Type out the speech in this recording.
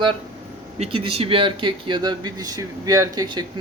İki dişi bir erkek ya da bir dişi bir erkek şeklinde.